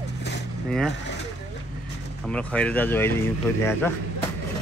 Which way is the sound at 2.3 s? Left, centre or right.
Centre.